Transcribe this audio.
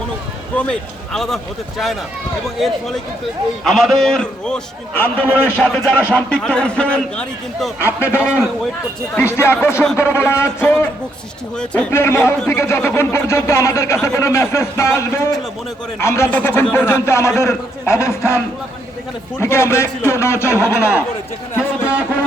কোনো ক্রমে আলাদা হতে চায় না এবং এর ফলে কিন্তু এই আমাদের রোষ কিন্তু আন্দোলনের সাথে যারা সম্পৃক্ত হয়েছেন, গাড়ি কিন্তু আপনাদের ওয়েট করছে, দৃষ্টি আকর্ষণ করে বলা যাচ্ছে, সৃষ্টি হয়েছে। উপরের মহল থেকে যতক্ষণ পর্যন্ত আমাদের কাছে কোনো মেসেজ না আসবে, মনে করেন আমরা ততক্ষণ পর্যন্ত আমাদের অবস্থান থেকে আমরা একটু নড়চড় হব না। কেউ দয়া করে।